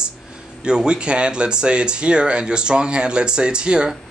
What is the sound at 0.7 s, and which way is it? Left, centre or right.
Speech, centre.